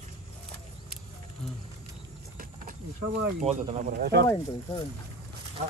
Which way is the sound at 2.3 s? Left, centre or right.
Right.